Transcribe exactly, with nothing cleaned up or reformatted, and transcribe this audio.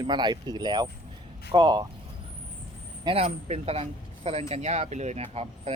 มาหลายผืนแล้ว ก็ แนะนำเป็นสแลนสแลนกันหญ้าไปเลยนะครับ